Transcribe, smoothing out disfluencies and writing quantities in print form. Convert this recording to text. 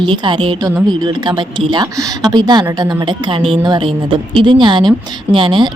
വലിയ കാര്യമായിട്ടൊന്നും വീഡിയോ എടുക്കാൻ പറ്റിയില്ല. അപ്പോൾ ഇതാണ് കേട്ടോ നമ്മുടെ കണി എന്ന് പറയുന്നത്. ഇത് ഞാൻ.